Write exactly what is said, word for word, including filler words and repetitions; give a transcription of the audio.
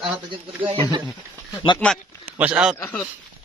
Out aja kerja. Mak mak. Wash out.